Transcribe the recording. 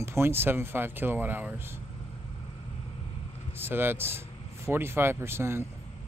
0.75 kilowatt hours. So that's 45%.